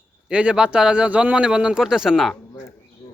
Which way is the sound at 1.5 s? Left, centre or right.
Right.